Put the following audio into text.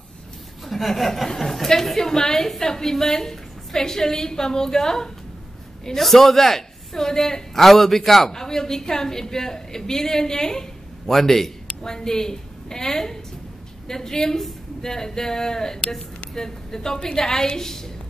Consume my supplement, especially Pamoga, so that I will become. I will become a billionaire one day. One day. And the dreams, the topic that I